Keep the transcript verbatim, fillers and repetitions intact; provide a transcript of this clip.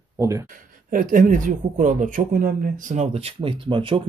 oluyor. Evet, emredici hukuk kuralları çok önemli. Sınavda çıkma ihtimali çok.